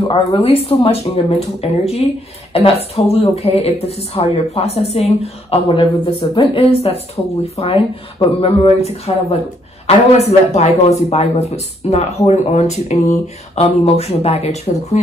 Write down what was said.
You are really so much in your mental energy, and that's totally okay if this is how you're processing whatever this event is. That's totally fine. But remembering to kind of like, I don't want to say let bygones be bygones, but not holding on to any emotional baggage, because the Queen